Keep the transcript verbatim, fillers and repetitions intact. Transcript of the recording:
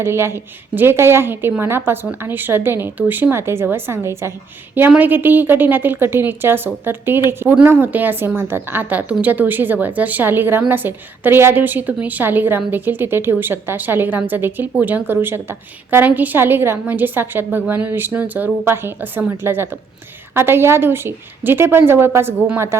झालेले आहे. जे काही आहे ते मनापासून आणि श्रद्धेने तुळशी मातेजवळ सांगायचं आहे. यामुळे कितीही कठीणातील कठीण इच्छा असो तर ती देखील पूर्ण होते असे म्हणतात. आता तुमच्या तुळशीजवळ जर शालिग्राम नसेल तर या दिवशी तुम्ही शालिग्राम देखील तिथे ठेवू शकता. शालिग्रामचं देखील पूजन करू शकता, कारण की शालिग्राम म्हणजे साक्षात भगवान विष्णूंचं रूप आहे असं म्हटलं जातं. आता या दिवशी जिथे पण जवळपास गोमाता.